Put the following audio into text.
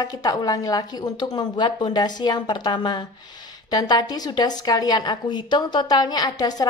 Kita ulangi lagi untuk membuat pondasi yang pertama. Dan tadi sudah sekalian aku hitung totalnya ada